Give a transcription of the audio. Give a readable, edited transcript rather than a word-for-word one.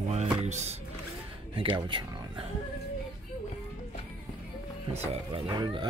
Waves and Galvatron. What's that right there?